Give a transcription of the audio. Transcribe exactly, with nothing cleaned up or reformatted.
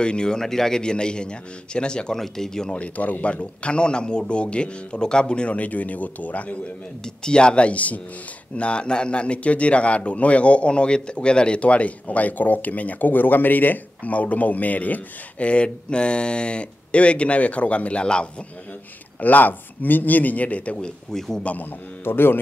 Ũyũ ona ndiragĩthiĩ na ihenya, ciana ciakwa no iteithio no rĩtwa rĩu bado, kana ona mũndũ ũngĩ, tondũ kambuni ĩno nĩ njũĩ nĩ ĩgũtũra. Nĩguo, amen. Ndi- ti ya thaa ici. na na, na nĩkĩo njĩraga andũ no wega ona ũgĩte- ũgetha rĩtwa rĩ, ũgagĩkorwo ũkĩmenya. Koguo ĩrũgamĩrĩire maũndũ mau merĩ. Eh, eh, ĩyo ĩngĩ nayo ĩkarũgamĩrĩra love. Love, mi- niĩ nĩ nyendete gwĩ- kwĩhumba mũno, tondũ ĩyo nĩ.